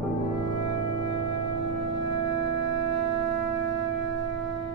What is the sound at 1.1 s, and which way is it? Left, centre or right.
Music, left.